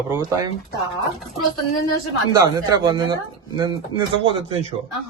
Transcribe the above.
Провертаємо. Так, просто не нажимати. Да, не треба не заводити нічого. Ага.